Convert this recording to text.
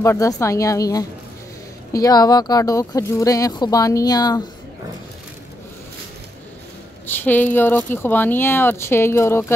ज़बरदस्त आई हुई हैं। ये आवाकाडो, खजूरें, खुबानियाँ, 6 यूरो की खुबानियाँ हैं और 6 यूरो का।